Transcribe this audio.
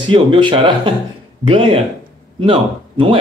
O meu xará ganha? Não, não é.